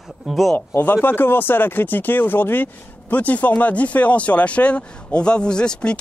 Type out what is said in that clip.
Bon, on va pas commencer à la critiquer aujourd'hui. Petit format différent sur la chaîne, on va vous expliquer.